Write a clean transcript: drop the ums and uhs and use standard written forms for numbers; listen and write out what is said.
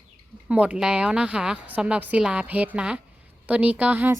หมดแล้วนะคะสำหรับศิลาเพชรนะ ตัวนี้ก็